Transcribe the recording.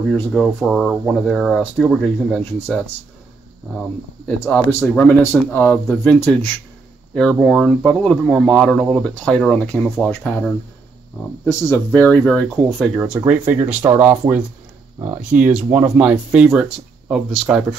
Years ago for one of their Steel Brigade convention sets. It's obviously reminiscent of the vintage Airborne, but a little bit more modern, a little bit tighter on the camouflage pattern. This is a very, very cool figure. It's a great figure to start off with. He is one of my favorites of the Skypatrol.